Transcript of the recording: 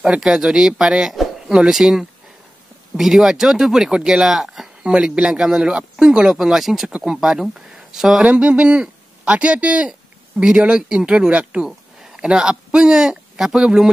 Odokké jodi pare nolusin video ajjo dupé record gela mélík bilangka émna nolu appíng kolopé ngo asin sokké kumpadung. So, édémpin atí atí video lok intro dudaktu. Édém appíngé kapé.